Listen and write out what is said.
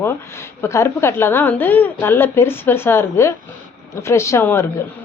இப்போ கருப்பு கட்லா தான் வந்து நல்ல பெருசு பெருசாக இருக்குது, ஃப்ரெஷ்ஷாகவும் இருக்குது.